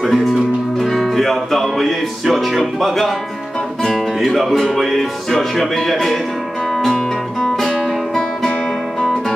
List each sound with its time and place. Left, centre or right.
0.0 s music: centre
0.7 s music: centre
1.1 s speech: centre
7.4 s music: centre